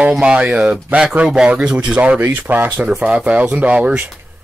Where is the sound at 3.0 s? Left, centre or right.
Right.